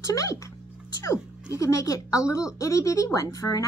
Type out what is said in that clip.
to make, too. You can make it a little itty bitty one for an